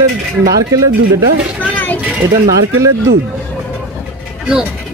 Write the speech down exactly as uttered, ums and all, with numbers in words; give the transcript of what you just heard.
নারকেলের দুধ এটা, এটা নারকেলের দুধ। নো।